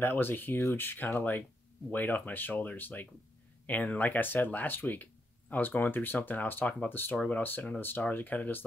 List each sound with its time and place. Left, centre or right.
0.0 s speech: left
0.6 s speech: left
0.8 s speech: left